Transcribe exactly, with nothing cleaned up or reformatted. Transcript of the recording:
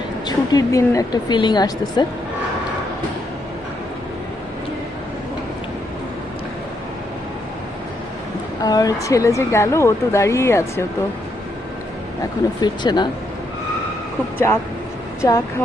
ছুটির দিন একটা ফিলিং আসতেছে। আর ছেলে যে গেল, ও তো দাঁড়িয়েই আছে, ও তো এখনো ফিরছে না। খুব চা চা খাওয়া।